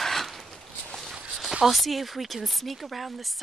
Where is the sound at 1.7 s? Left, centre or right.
Centre.